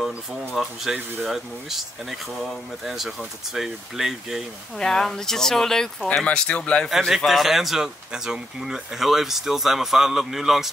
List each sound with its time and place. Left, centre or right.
0.6 s speech: centre
4.7 s speech: centre
6.9 s speech: centre